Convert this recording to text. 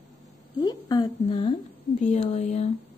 и 1 белая.